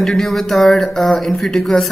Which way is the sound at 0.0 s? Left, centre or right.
Centre.